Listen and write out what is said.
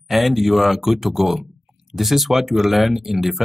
And you are good to go. This is what you will learn in the